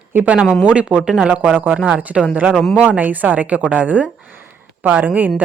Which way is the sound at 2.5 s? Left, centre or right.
Centre.